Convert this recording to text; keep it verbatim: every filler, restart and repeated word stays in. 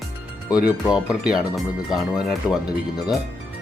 ഒരു പ്രോപ്പർട്ടിയാണ് നമ്മളിന്ന് കാണുവാനായിട്ട് വന്നിരിക്കുന്നത്.